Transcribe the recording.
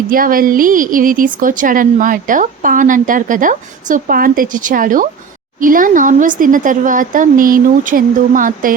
విద్య వెళ్ళి ఇవి తీసుకొచ్చాడనమాట. పాన్ అంటారు కదా, సో పాన్ తెచ్చిచ్చాడు. ఇలా నాన్ వెజ్ తిన్న తర్వాత నేను, చందు, మా అత్తయ్య